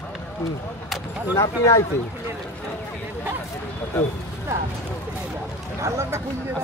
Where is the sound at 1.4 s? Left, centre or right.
Left.